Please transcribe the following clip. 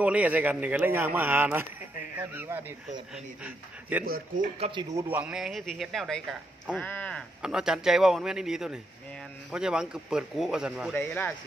เล่ใส่กันนี่ก็เลยย่างมาหานะ พอดีว่าได้เปิดมื้อนี้ที่ เห็น เปิดกุกับสิดูดวงแน่ เฮ็ดสิเฮ็ดแนวใดกะ เอ้า อันอาจารย์ใจว่ามันแม่นอีหลีตัวนี้ แม่น พ่อใหญ่หวังคือเปิดกุว่าซั่นว่า ผู้ใดราศ